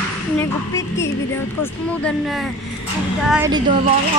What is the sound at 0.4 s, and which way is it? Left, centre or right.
Speech, centre.